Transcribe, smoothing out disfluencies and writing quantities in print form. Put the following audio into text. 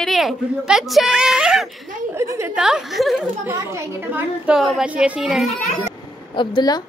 बच्चे तो बस ये सीन है। अब्दुल्ला।